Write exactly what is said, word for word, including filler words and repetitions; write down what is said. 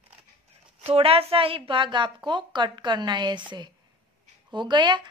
थोड़ा सा ही भाग आपको कट करना है ऐसे। हो गया।